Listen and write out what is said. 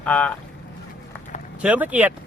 เฉลิมพระเกียรติ